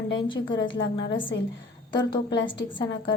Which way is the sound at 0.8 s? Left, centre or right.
Left.